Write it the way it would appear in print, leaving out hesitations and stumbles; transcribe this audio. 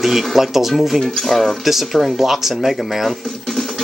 Like those moving or disappearing blocks in Mega Man.